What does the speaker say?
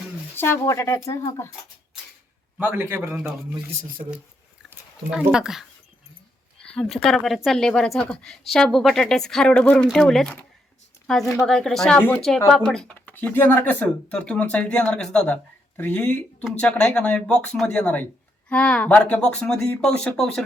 शाबू बटाट्याचं हो का. मागले कॅमेरा धावून म्हणजे दिसेल सगळं तुम्हाला. हो का, आमचं कराबरच चाललंय बरंच. हो का, शाबू बटाट्याचं खारवडं भरून ठेवलेत. अजून बघा इकडे आणि शाबूचे पापड. ही देणार कसं? तर तुम्हाला ही देणार कसं दादा? तर ही तुमच्याकडे आहे का नाही, बॉक्स मध्ये येणार आहे. बारक्या बॉक्स मध्ये पावशर पावशर.